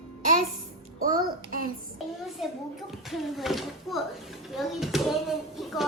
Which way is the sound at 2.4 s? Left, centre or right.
Centre.